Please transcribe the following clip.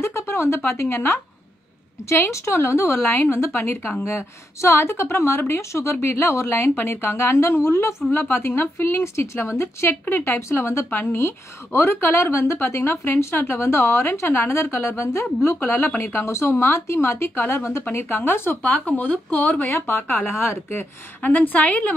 அதுக்கப்புறம் வந்து பார்த்தீங்கன்னா செயின் ஸ்டோனில் வந்து ஒரு லைன் வந்து பண்ணியிருக்காங்க. ஸோ அதுக்கப்புறம் மறுபடியும் சுகர் பீடில் ஒரு லைன் பண்ணியிருக்காங்க. அண்ட் then உள்ள ஃபுல்லாக பார்த்தீங்கன்னா ஃபில்லிங் ஸ்டிச்சில் வந்து செக்குடு டைப்ஸில் வந்து பண்ணி ஒரு கலர் வந்து பார்த்தீங்கன்னா ஃப்ரெஞ்ச் நாட்டில் வந்து orange and another colour வந்து ப்ளூ கலரில் பண்ணியிருக்காங்க. ஸோ மாற்றி மாற்றி கலர் வந்து பண்ணியிருக்காங்க. ஸோ பார்க்கும்போது கோர்வையாக பார்க்க அழகாக இருக்குது. அண்ட் then சைடில்